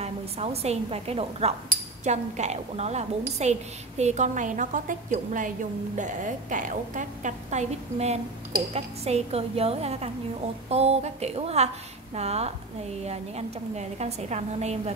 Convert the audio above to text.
16 cm và cái độ rộng chân cạo của nó là 4 cm. Thì con này nó có tác dụng là dùng để cạo các cánh tay bitman của các xe cơ giới các anh, như ô tô các kiểu ha. Đó thì những anh trong nghề thì các anh sẽ rành hơn em về.